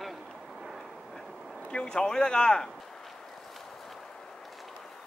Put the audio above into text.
叫床都得啊！